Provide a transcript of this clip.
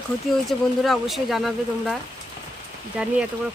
ক্ষতি হয়েছে বন্ধুরা অবশ্যই জানাবে তোমরা। জানি এত বড়।